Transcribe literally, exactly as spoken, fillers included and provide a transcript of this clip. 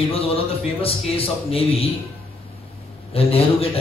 It was one of the famous case of Navy, Nehru के।